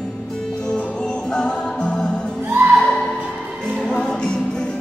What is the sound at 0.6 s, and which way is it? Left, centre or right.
Music, centre.